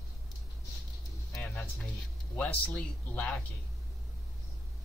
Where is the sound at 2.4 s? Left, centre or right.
Left.